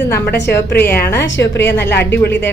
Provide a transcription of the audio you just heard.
നമ്മുടെ ശിവപ്രിയയാണ്. ശിവപ്രിയ നല്ല അടിപൊളി.